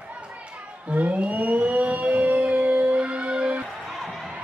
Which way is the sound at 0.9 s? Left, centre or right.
Right.